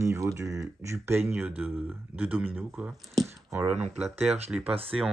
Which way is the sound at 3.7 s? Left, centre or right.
Centre.